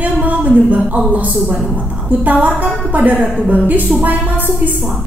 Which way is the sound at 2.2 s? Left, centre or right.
Right.